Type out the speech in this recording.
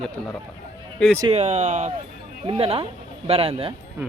చెప్తున్నారు. ఇది నిందేనా బేరా?